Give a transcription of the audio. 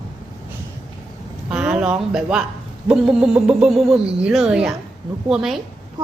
ฟ้าร้องแบบว่าบึ้มบึ้มบึ้มบึ้มบึ้มบึ้มบึ้มอย่างนี้เลยอ่ะ หนูกลัวไหม